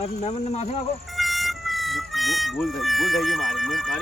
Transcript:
મહેમાનને માફી માંગો. ભૂલ થઈ ગઈ મારી.